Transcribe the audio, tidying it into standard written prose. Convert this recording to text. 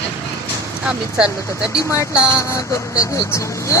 आम्ही चाललो होतो आता डीमार्टला, गोलूला घ्यायची.